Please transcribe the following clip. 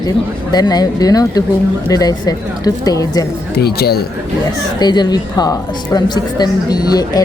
Then do you know to whom did I said? To Tejal. Tejal. Yes, Tejal Vibhas from 6th MBA.